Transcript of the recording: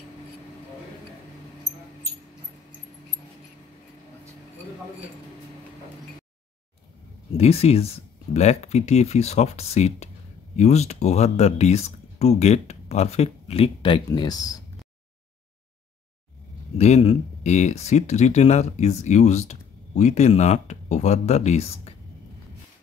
This is black PTFE soft sheet used over the disc to get perfect leak tightness. Then a seat retainer is used with a nut over the disc.